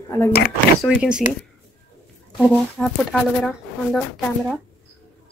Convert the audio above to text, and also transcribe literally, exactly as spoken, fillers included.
अलग ही है। So you can see, oh, I have put aloe vera on the camera.